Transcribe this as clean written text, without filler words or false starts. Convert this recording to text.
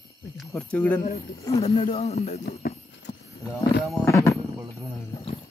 കുറച്ച് വീടന്നെ ഉണ്ടായിരുന്നു.